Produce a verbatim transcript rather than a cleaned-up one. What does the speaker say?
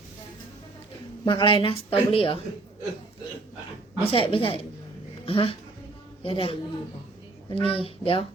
หมักอะไรนะสตรอเบอรี่เหรอ ไม่ใช่ไม่ใช่ อ่ะฮะ เดี๋ยวเดี๋ยว มันมีเดี๋ยว